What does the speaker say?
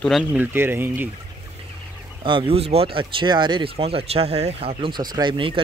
तुरंत मिलते रहेंगी। व्यूज़ बहुत अच्छे आ रहे, रिस्पॉन्स अच्छा है। आप लोग सब्सक्राइब नहीं कर।